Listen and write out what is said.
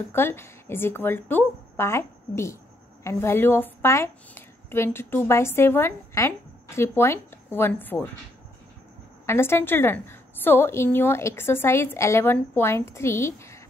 Circle is equal to pi d, and value of pi 22 by 7 and 3.14. Understand, children? So in your exercise 11.3.